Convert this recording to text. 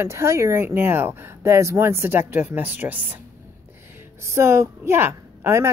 I tell you right now, that is one seductive mistress. So, yeah, I'm